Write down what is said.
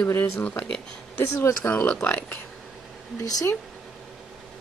But it doesn't look like it. This is what it's going to look like. Do you see?